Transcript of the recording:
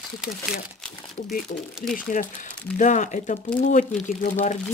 Сейчас я лишний раз. Да, это плотненький габардин.